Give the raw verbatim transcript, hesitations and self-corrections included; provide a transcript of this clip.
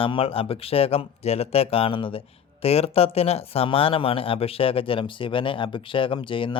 നമ്മൾ അഭിഷേകം ജലത്തെ കാണുന്നത്. തീർത്ഥത്തിന് സമാനമാണ് അഭിഷേകജലം. ശിവനെ അഭിഷേകം ചെയ്യുന്ന.